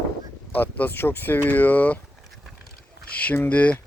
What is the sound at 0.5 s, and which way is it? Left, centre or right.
Speech, left.